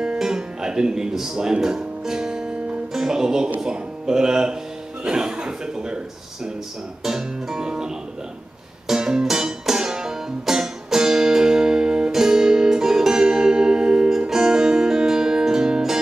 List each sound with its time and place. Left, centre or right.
0.2 s music: centre
3.0 s speech: centre
3.6 s music: centre
5.0 s speech: centre
7.0 s music: centre